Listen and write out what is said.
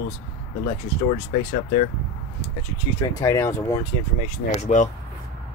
Little extra storage space up there. Got your Q'Straint tie downs and warranty information there as well.